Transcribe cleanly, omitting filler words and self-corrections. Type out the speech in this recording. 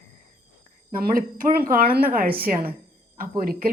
നമ്മളിപ്പോഴും കാണുന്ന കാഴ്ചയാണ്. അപ്പോൾ ഒരിക്കൽ.